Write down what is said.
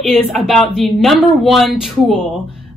Is about the number one tool